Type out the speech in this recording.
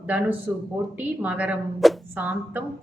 தனுசு போட்டி, மகரம் சாந்தம்.